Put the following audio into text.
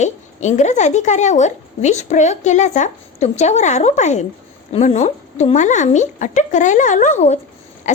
इंग्रज अधिकाऱ्यावर विष प्रयोग केल्याचा तुमच्यावर आरोप आहे, म्हणून तुम्हाला आम्ही अटक करायला आलो आहोत.